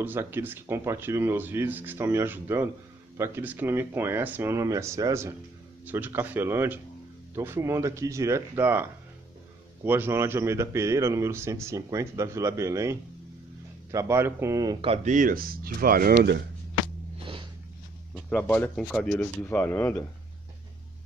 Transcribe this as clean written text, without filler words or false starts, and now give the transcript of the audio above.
Todos aqueles que compartilham meus vídeos, que estão me ajudando. Para aqueles que não me conhecem, meu nome é César, sou de Cafelândia. Estou filmando aqui direto da Rua Joana de Almeida Pereira, número 150, da Vila Belém. Trabalho com cadeiras de varanda. Eu trabalho com cadeiras de varanda.